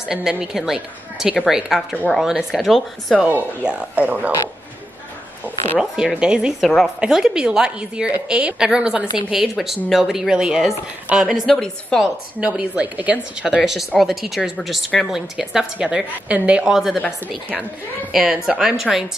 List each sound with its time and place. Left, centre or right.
0.1 s a woman's voice: centre
3.6 s speech: centre
5.8 s a woman's voice: centre
6.6 s a woman's voice: centre
11.5 s a woman's voice: centre
12.4 s a woman's voice: centre
13.6 s a woman's voice: centre
18.1 s speech: centre